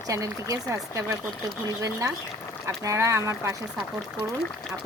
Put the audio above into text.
চ্যানেলটিকে সাবস্ক্রাইব করতে ভুলবেন না। আপনারা আমার পাশে সাপোর্ট করুন।